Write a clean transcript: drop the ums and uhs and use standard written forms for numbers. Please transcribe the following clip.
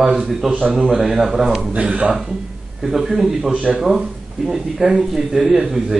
Βάζετε τόσα νούμερα για ένα πράγμα που δεν υπάρχει. Και το πιο εντυπωσιακό είναι τι κάνει και η εταιρεία του Ισραήλ.